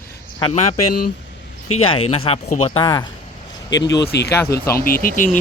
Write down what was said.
ถัดมาเป็นพี่ใหญ่นะครับคูโบต้า MU 4902B ที่จริงมี